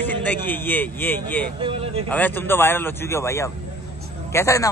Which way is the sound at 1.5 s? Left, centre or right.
Centre.